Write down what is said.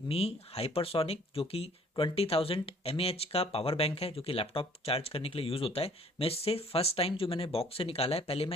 मी hypersonic, जो कि 20,000 mAh का पावर बैंक है, जो कि लैपटॉप चार्ज करने के लिए यूज़ होता है। मैं इससे फर्स्ट टाइम जो मैंने बॉक्स से निकाला है, पहले मैं